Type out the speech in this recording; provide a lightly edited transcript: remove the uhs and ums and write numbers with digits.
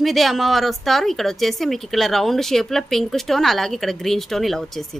మీదే అమ్మవారు వస్తారు. ఇక్కడ వచ్చేసి మీకు ఇక్కడ రౌండ్ షేప్ లో పింక్ స్టోన్, అలాగే ఇక్కడ గ్రీన్ స్టోన్ ఇలా వచ్చేసింది.